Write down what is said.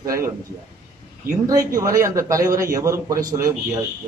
தலைவர் எம்ஜிஆர். இன்றைக்கு வரை அந்த தலைவரை எவரும் குறை சொல்லவே முடியாது.